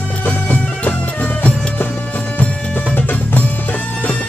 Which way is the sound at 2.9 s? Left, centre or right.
Left.